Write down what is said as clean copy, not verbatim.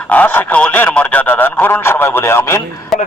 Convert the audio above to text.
আশিক ওলির মর্যাদা দান করুন। সবাই বলে আমিন।